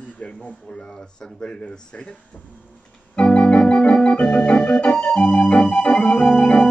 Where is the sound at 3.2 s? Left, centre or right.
Left.